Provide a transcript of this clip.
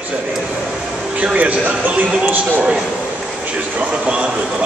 Carrie has an unbelievable story. She has drawn upon during the